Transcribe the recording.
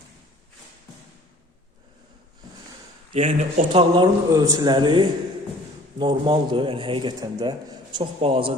Yəni otaqların ölçüləri normaldır, yəni həqiqətən də çox balaca.